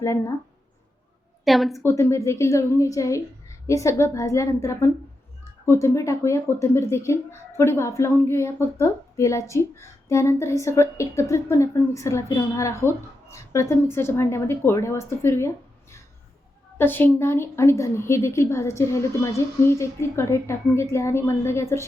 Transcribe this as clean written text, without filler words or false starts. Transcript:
आपल्याला. त्यामध्ये कोथिंबीर देखील दळून घ्यायची आहे. हे सगळं भाजल्यानंतर आपण कोथिंबीर टाकूया. कोथिंबीर देखील थोडी वाफ लावून घेऊया फक्त तेलाची. त्यानंतर हे सगळं एकत्रितपणे आपण मिक्सरला फिरवणार आहोत. प्रथम मिक्सरच्या भांड्यामध्ये कोरड्या वस्तू फिरूया. तर शेंगदाणे आणि धने हे देखील भाजायचे राहिले होते माझे. मी देखील कढईत टाकून घेतले आणि मंद गॅसवर.